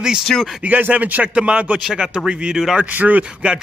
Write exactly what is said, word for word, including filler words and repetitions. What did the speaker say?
These two, if you guys haven't checked them out, go check out the review, dude. R-Truth, we got.